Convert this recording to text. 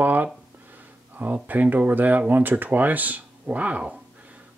I'll paint over that once or twice. Wow.